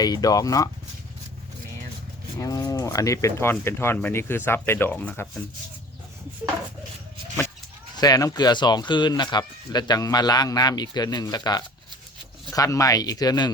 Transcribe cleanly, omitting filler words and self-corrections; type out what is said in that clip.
ดองเนาะ แม่น โอ้ อันนี้เป็นท่อนเป็นท่อน อันนี้คือสับไปดองนะครับ มันแช่น้ำเกลือ 2 คืนนะครับ แล้วจั่งมาล้างน้ำอีกเทื่อหนึ่ง แล้วก็คั้นใหม่อีกเทื่อหนึ่ง